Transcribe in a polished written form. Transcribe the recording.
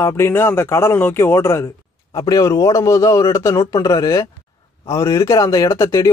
அப்படின்னு அந்த கடலை நோக்கி ஓடுறாரு. அப்படி அவர் ஓடும்போது தான் ஒரு இடத்த நோட் பண்றாரு. அவர் இருக்கிற அந்த இடத்த தேடி.